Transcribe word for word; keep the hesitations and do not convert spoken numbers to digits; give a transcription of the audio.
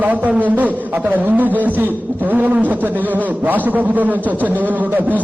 ప్రాంతం నుండి అక్కడ రిలీజ్ చేసి కేంద్రం నుంచి వచ్చే నిధులు, రాష్ట్ర ప్రభుత్వం నుంచి వచ్చే నిధులు కూడా.